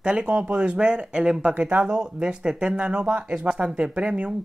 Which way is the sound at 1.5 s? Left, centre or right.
Right.